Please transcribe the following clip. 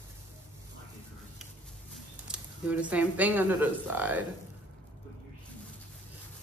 Do the same thing on the other side.